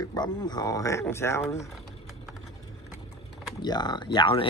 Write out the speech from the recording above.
Bấm hò hát làm sao nữa. Dạ, dạo này.